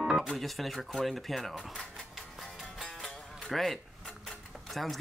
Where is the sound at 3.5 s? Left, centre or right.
Centre.